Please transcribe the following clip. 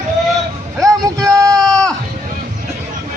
અરે મોકલા.